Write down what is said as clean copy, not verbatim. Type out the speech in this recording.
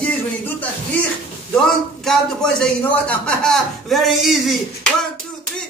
Is when you do tashlich, don't come to point saying, you know what, very easy. 1, 2, 3.